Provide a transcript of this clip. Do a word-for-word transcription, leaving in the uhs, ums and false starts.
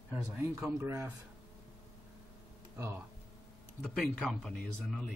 Here's an income graph. Oh, the pink company is in the lead.